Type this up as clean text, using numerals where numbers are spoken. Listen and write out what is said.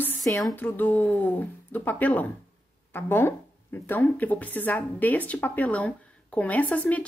Centro do papelão, tá bom? Então, eu vou precisar deste papelão com essas medidas.